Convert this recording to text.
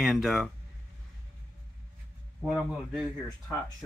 And what I'm going to do here is tight.